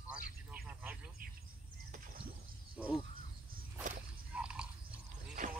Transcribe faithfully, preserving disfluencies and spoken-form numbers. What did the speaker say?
पाँच किलो का राजू।